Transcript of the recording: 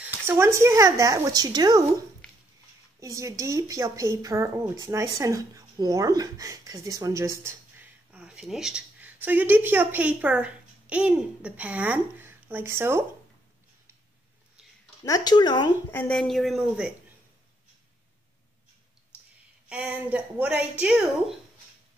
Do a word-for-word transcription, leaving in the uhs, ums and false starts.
So once you have that, what you do is you dip your paper. Oh, it's nice and warm because this one just uh, finished. So you dip your paper in the pan like so. Not too long, and then you remove it. And what I do